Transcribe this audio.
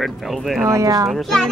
Red velvet. And all those flavors.